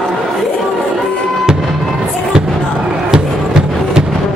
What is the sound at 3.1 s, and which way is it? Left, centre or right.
Music, centre.